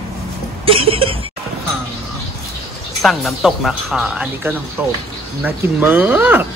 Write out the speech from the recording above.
สั่งน้ำตกนะคะ อันนี้ก็น้ำตกน่ากินมาก